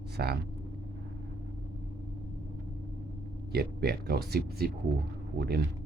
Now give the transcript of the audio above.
3 7 8 9 10 10 คู่ คู่เด่น